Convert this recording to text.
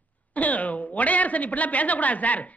உடையார் sir, இப்படிலாம் பேசக்கூடாது sir.